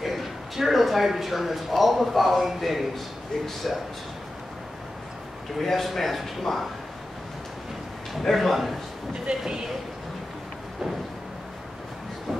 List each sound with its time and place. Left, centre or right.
0.0 s a man's voice: centre
5.6 s a man's voice: centre
8.2 s a man's voice: centre
9.3 s speech: centre